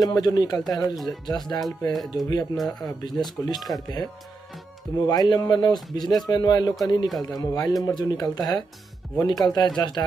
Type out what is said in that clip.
Number जो निकलता है ना, जो जस्ट डायल पे जो भी अपना बिजनेस को लिस्ट करते हैं, तो मोबाइल नंबर ना उस बिजनेसमैन वाले लोग का नहीं निकलता है। मोबाइल नंबर जो निकलता है वो निकलता है जस्ट।